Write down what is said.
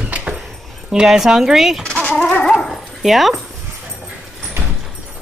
You guys hungry? Yeah?